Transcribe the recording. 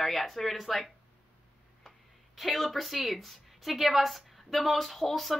Yet. So we were just like, Caleb proceeds to give us the most wholesome.